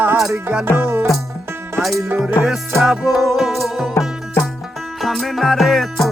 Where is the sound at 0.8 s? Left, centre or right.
Right.